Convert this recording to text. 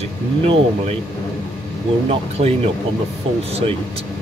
It normally will not clean up on the full seat.